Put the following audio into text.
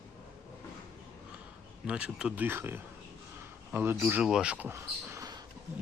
Начебто дихає, але дуже важко.